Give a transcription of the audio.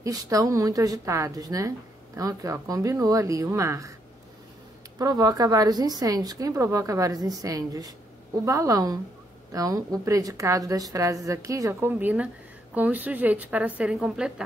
Estão muito agitados, né? Então, aqui, ó, combinou ali o mar. Provoca vários incêndios. Quem provoca vários incêndios? O balão. Então, o predicado das frases aqui já combina com os sujeitos para serem completados.